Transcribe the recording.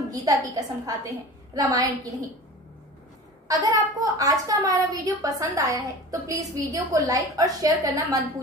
गीता की कसम खाते हैं, रामायण की नहीं। अगर आपको आज का हमारा वीडियो पसंद आया है तो प्लीज वीडियो को लाइक और शेयर करना मत भूलिए।